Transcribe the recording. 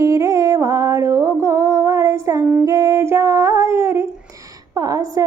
રે, વાળો ગોવાળ સંગે જાય રે. પાસ.